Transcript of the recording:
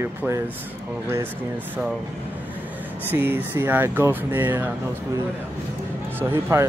Players on the Redskins. So see how it goes from there. I know it's weird. So he probably.